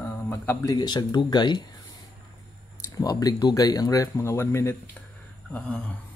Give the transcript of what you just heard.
Mag-ablig siya dugay. Moablig dugay ang ref, mga 1 minute.